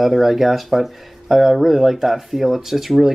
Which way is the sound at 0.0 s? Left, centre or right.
Centre.